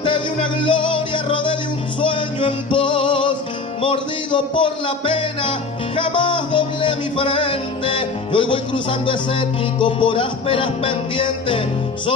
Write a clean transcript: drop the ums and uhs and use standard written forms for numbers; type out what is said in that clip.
De una gloria, rodé de un sueño en pos, mordido por la pena, jamás doblé mi frente. Y hoy voy cruzando escéptico por ásperas pendientes.